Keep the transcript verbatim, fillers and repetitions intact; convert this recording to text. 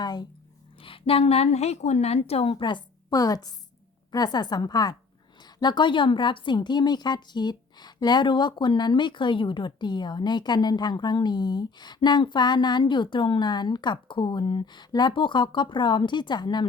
ดังนั้นให้คุณนั้นจงเปิด ประสาทสัมผัส แล้วก็ยอมรับสิ่งที่ไม่คาดคิด และรู้ว่าคุณนั้นไม่เคยอยู่โดดเดี่ยวในการเดินทางครั้งนี้ นางฟ้านั้นอยู่ตรงนั้นกับคุณ และพวกเขาก็พร้อมที่จะนำ